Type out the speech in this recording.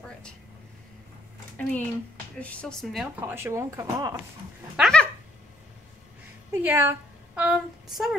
It. I mean, there's still some nail polish. It won't come off. Ah! But yeah, summer.